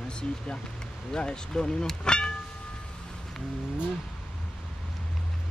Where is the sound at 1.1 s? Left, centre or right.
Centre.